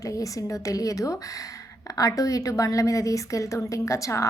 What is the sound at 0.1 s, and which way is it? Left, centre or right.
A woman's voice, left.